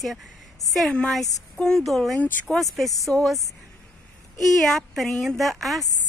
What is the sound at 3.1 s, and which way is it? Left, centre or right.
Speech, left.